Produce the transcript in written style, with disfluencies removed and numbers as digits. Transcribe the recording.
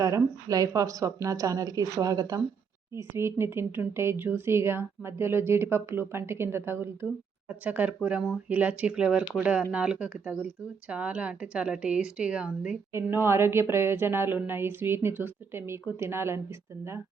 నమస్కారం. Life of స్వప్న ఛానల్కి స్వాగతం. ఈ స్వీట్ని తింటుంటే జ్యూసీగా, మధ్యలో జీడిపప్పులు పంటి కింద తగులుతూ, పచ్చకర్పూరము, ఇలాచీ ఫ్లేవర్ కూడా నాలుకకి తగులుతూ చాలా అంటే చాలా టేస్టీగా ఉంది. ఎన్నో ఆరోగ్య ప్రయోజనాలు ఉన్న ఈ స్వీట్ని చూస్తుంటే మీకు తినాలనిపిస్తుందా?